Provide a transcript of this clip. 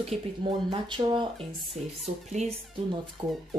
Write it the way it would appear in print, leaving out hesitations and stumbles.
To keep it more natural and safe, so please do not go.